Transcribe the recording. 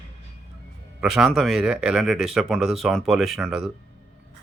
ప్రశాంతం ఏరియా, ఎలాంటి డిస్టర్బ్ ఉండదు, సౌండ్ పొల్యూషన్ ఉండదు.